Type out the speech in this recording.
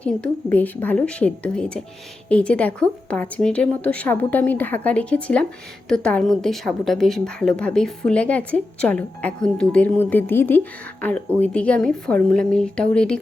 কিন্তু বেশ ভালো সেদ্ধ হয়ে যায়। এই যে দেখো 5 মিনিটের মতো সাবুটা আমি ঢাকা রেখেছিলাম, তো তার মধ্যে সাবুটা বেশ ভালোভাবেই ফুলে গেছে। চলো এখন দুধের মধ্যে দিয়ে দিই। আর ওইদিকে আমি ফর্মুলা মিল্কটাও রেডি।